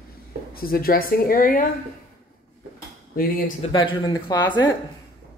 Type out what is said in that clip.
This is a dressing area leading into the bedroom and the closet.